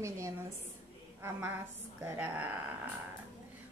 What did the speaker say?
Meninas, a máscara.